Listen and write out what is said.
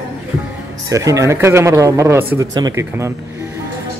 شايفين أنا كذا مرة صدت سمكة كمان.